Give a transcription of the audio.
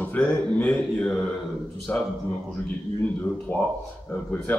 Reflet, mais tout ça, vous pouvez en conjuguer une, deux, trois, vous pouvez faire.